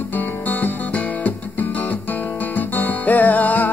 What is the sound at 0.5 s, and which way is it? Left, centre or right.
Music, left.